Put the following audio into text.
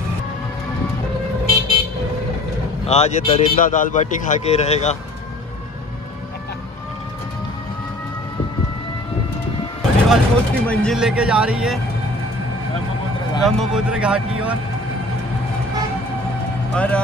आज ये दरिंदा दाल बाटी खा के रहेगा। को उसकी मंजिल लेके जा रही है ब्रह्मपुत्र घाट की ओर। और।